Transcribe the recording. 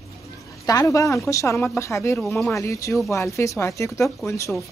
تعالوا بقى هنخش على مطبخ عبير وماما على اليوتيوب وعلى الفيس وعلى التيك توك ونشوف.